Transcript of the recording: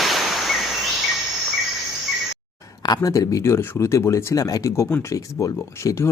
আপনাদের ভিডিওর শুরুতে বলেছিলাম একটি গোপন ট্রিক্স বলবো, সেটি।